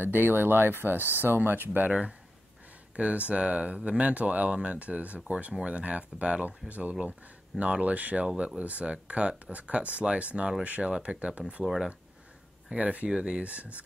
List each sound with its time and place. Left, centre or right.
0.0 s speech: right
1.9 s speech: right
3.0 s speech: right
12.7 s speech: right
13.1 s speech: right
13.4 s speech: right